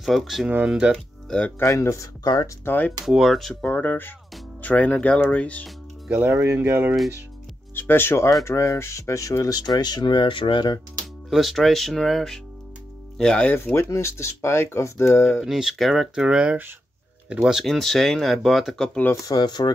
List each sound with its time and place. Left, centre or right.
0.0 s speech: centre
0.7 s speech: centre
1.6 s speech: left
2.6 s speech: left
3.1 s speech: centre
3.6 s speech: left
6.0 s speech: right
7.7 s speech: left
11.2 s speech: centre
13.5 s speech: left
13.8 s speech: left
15.4 s speech: centre
17.6 s speech: centre
19.2 s speech: left